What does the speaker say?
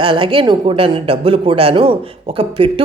అలాగే నువ్వు కూడా డబ్బులు కూడాను ఒక పెట్టు.